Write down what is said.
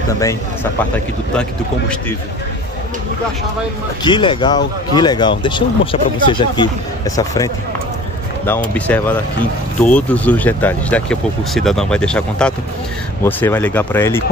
Também essa parte aqui do tanque do combustível. Que legal, que legal. Deixa eu mostrar pra vocês aqui essa frente. Dá uma observada aqui em todos os detalhes. Daqui a pouco o cidadão vai deixar contato. Você vai ligar pra ele.